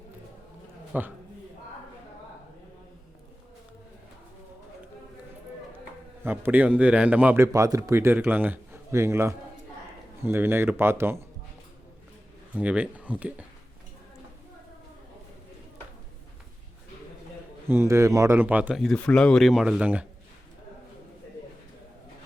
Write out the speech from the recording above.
அப்படியே வந்து ரேண்டமாக அப்படியே பார்த்துட்டு போயிட்டே இருக்கலாங்க. ஓகேங்களா? இந்த விநாயகர் பார்த்தோம் அங்கேவே. ஓகே, இந்த மாடலும் பார்த்தோம். இது ஃபுல்லாக ஒரே மாடல் தாங்க.